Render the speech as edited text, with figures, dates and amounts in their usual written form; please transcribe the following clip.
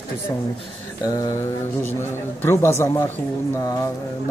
To są różne, próba zamachu na